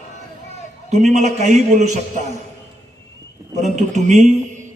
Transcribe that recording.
तुम्ही मला काही बोलू शकता, परंतु तुम्ही